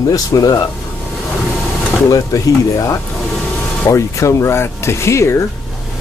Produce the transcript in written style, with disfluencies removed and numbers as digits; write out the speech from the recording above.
This one up to let the heat out, or you come right to here.